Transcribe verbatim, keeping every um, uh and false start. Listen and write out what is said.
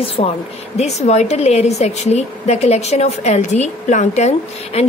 Is formed. This vital layer is actually the collection of algae, plankton and